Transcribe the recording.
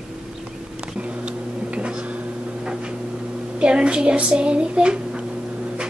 There it goes. Dad, aren't you gonna say anything?